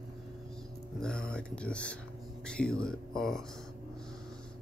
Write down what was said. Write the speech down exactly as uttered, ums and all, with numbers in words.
Now I can just peel it off.